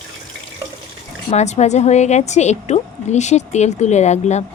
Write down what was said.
মাছ ভাজা হয়ে গেছে, একটু ইলিশের তেল তুলে রাখলাম।